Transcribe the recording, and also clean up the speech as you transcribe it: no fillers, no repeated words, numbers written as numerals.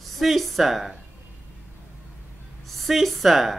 Scissor, scissor.